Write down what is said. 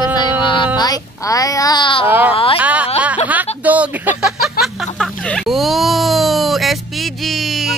Ay, ay, ay. Hot dog. Ooh, SPG.